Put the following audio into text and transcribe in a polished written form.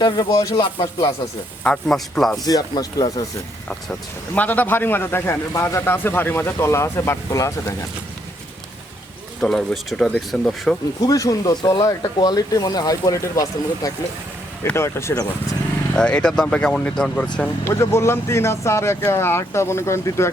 এটার বয়স হলো 8 মাস প্লাস আছে। 8 মাস প্লাস। জি, 8 মাস প্লাস আছে। আচ্ছা আচ্ছা। মাজাটা ভারী মাজা দেখেন, মাজাটা আছে ভারী মাজা, তলা আছে, বাটতলা আছে দেখেন। তলার বৈশিষ্ট্যটা দেখছেন দর্শক, খুবই সুন্দর তলা, একটা কোয়ালিটি মানে হাই কোয়ালিটির বাচ্চার মধ্যে থাকলে এটাও একটা সেরা বাচ্চা। এটার দামটা কেমন নির্ধারণ করেছেন? ওই যে বললাম 3 আর 4 1 আটটা মনে করেন দ্বিতীয়।